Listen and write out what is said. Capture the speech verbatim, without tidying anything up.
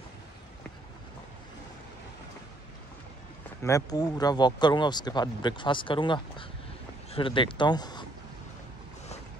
मैं पूरा वॉक करूँगा, उसके बाद ब्रेकफास्ट करूँगा, फिर देखता हूँ।